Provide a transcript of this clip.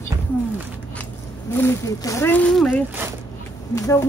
Lo ni ve teh reng mai Mizo.